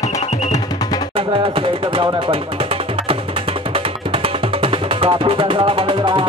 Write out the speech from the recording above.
سٹیج تے بلاؤ نا اک واری۔ کاپی پینسل والا بندے ذرا۔